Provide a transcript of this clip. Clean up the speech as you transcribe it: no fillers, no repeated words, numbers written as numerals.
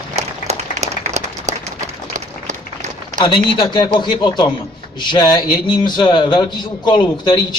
A není také pochyb o tom, že jedním z velkých úkolů, který